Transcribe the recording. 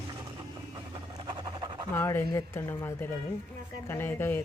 మావాడు ఏం చేస్తుండో మాకు తెలియదు, కానీ ఏదో.